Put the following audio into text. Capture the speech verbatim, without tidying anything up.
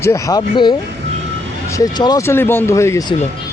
যে হাঁটবে সেই চলাচলই বন্ধ হয়ে গেছিল।